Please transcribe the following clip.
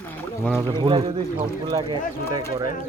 মনে হচ্ছে ভুল। যদি সবগুলাকে একসাথে করেন।